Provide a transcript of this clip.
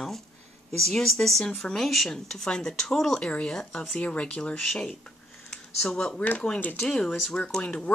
Is use this information to find the total area of the irregular shape. So what we're going to do is we're going to work